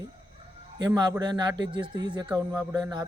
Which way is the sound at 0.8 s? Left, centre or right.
Centre.